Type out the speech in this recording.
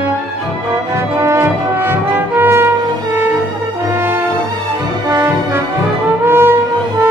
(no speech)